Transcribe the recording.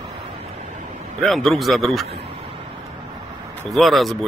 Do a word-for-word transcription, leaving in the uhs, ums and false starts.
Прям друг за дружкой. В два раза больше.